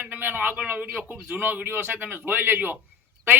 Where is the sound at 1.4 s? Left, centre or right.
Right.